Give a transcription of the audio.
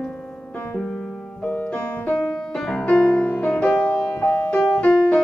(no speech)